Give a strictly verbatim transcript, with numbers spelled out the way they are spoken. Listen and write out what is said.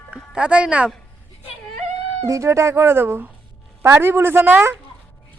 তাড়াতাড়ি না, ভিডিওটা করে দেবো। পারবি বলিস না?